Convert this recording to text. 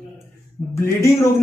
Bleeding रोकने।